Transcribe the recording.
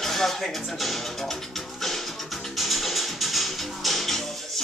I'm not paying attention at all.